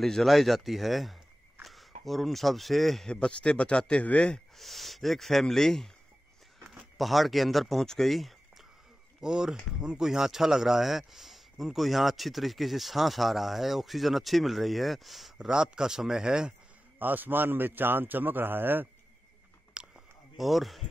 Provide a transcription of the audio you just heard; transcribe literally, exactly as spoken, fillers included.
जलाई जाती है और उन सब से बचते बचाते हुए एक फैमिली पहाड़ के अंदर पहुंच गई और उनको यहाँ अच्छा लग रहा है, उनको यहाँ अच्छी तरीके से सांस आ रहा है, ऑक्सीजन अच्छी मिल रही है। रात का समय है, आसमान में चांद चमक रहा है और।